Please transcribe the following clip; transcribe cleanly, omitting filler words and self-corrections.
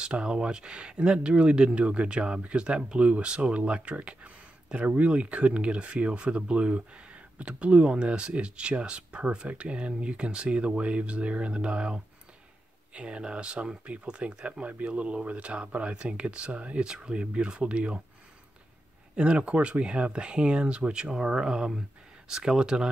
Style of watch, and that really didn't do a good job because that blue was so electric that I really couldn't get a feel for the blue. But the blue on this is just perfect, and you can see the waves there in the dial. And some people think that might be a little over the top, but I think it's really a beautiful deal. And then, of course, we have the hands, which are skeletonized.